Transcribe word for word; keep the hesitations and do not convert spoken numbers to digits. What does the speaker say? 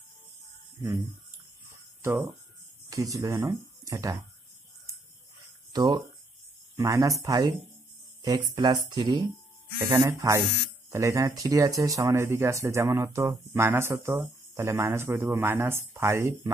হুম তো কী ছিল যেন এটা তো minus five x plus three এখানে ফাইভ তাহলে এখানে থ্রি আছে সমান এদিকে আসলে যেমন হতো মাইনাস হতো তাহলে মাইনাস করে দেবো মাইনাস ফাইভ।